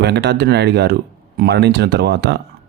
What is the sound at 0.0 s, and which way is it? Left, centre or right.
Speech, right.